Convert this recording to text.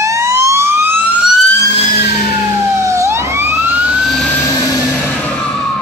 (no speech)